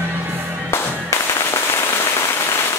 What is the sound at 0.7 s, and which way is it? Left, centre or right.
Firecracker, left.